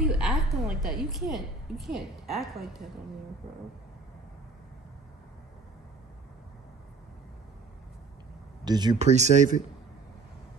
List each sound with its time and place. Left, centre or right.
0.0 s a woman's voice: centre
8.6 s speech: centre